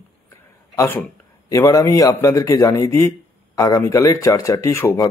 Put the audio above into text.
আসুন এবার আমি আপনাদেরকে জানিয়ে দিই আগামীকালের চারটি সৌভাগ্য।